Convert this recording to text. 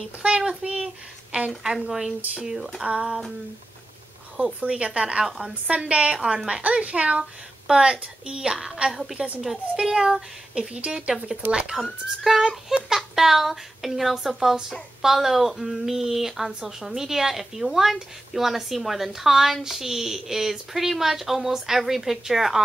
Plan with me, and I'm going to hopefully get that out on Sunday on my other channel. But yeah, I hope you guys enjoyed this video. If you did, don't forget to like, comment, subscribe, hit that bell, and you can also follow me on social media if you want. If you want to see more than Ton, she is pretty much almost every picture.